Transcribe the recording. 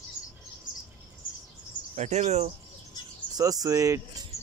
बैठे हुए हो, सो स्वीट।